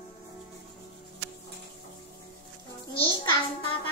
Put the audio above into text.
Ini kan Papa.